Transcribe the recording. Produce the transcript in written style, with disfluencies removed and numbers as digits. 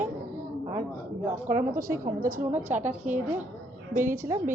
আর blog করার মতো সেই ক্ষমতা ছিল না, চাটা খেয়ে দিয়ে বেরিয়েছিলাম।